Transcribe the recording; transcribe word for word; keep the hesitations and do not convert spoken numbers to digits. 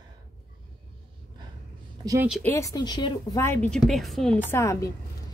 Gente, esse tem cheiro vibe de perfume, sabe?